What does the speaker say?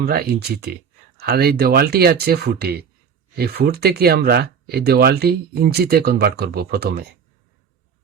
আমরা ইঞ্চিতে, আর এই দেওয়ালটি আছে ফুটে। এই ফুট থেকে আমরা এই দেওয়ালটি ইঞ্চিতে কনভার্ট করব প্রথমে।